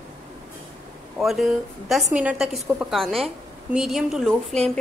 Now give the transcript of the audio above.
और 10 मिनट तक इसको पकाना है medium to low flame पे।